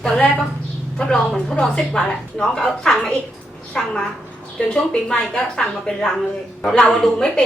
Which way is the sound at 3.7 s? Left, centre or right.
Left.